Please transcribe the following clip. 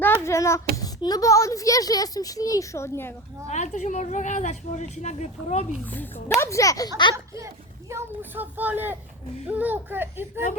Dobrze, no. No bo on wie, że jestem silniejszy od niego. Ale to się może okazać, może ci nagle porobić znikąd. Dobrze, a Ja mu zapalę nukę i